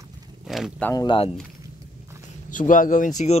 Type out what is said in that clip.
Yan, tanglad. So gagawin siguro.